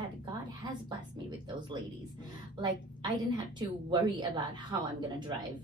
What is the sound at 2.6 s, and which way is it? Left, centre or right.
Speech, centre.